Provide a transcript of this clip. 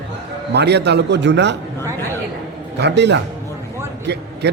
માળિયા તાલુકો, જૂના ઘાટીલા. કે.